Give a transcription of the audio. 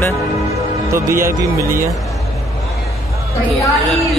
तो VIP मिली है। तो इधर।